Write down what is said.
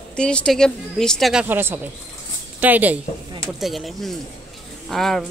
30 থেকে 20 টাকা খরচ হবে টাইডাই করতে গেলে। আর।